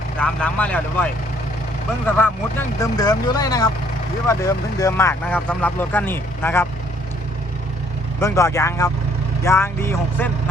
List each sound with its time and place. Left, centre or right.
0.2 s speech: centre
2.1 s speech: centre
8.2 s speech: centre